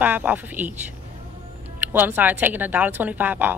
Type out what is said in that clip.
Off of each. Well, I'm sorry, taking $1.25 off.